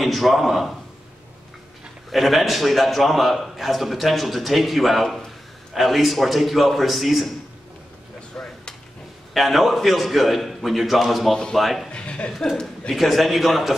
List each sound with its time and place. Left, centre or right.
0.0 s a man's voice: centre
2.0 s a man's voice: centre
8.3 s a sound: centre
9.3 s a man's voice: centre
11.9 s chuckle: left
12.9 s a man's voice: centre